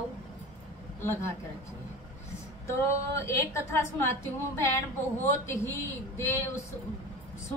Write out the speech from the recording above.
लगा के रखिए। तो एक कथा सुनाती हूँ बहन, बहुत ही।